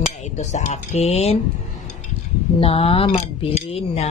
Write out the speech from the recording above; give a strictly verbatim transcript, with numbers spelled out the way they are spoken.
Niya ito sa akin na magbili.